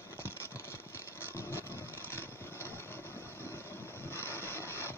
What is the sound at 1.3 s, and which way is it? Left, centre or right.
Music, left.